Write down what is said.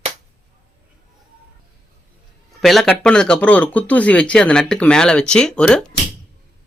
இப்போ எல்லாம் கட் பண்ணதுக்கப்புறம் ஒரு குத்தூசி வச்சு அந்த நட்டுக்கு மேலே வச்சு ஒரு